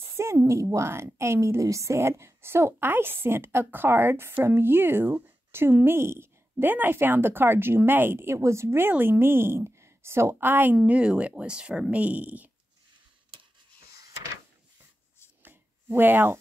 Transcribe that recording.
Send me one, Amylu said. So I sent a card from you to me. Then I found the card you made. It was really mean, so I knew it was for me. Well,